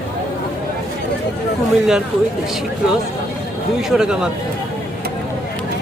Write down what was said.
কুমিল্লার কই দেশি ক্রস 200 টাকা মাত্র।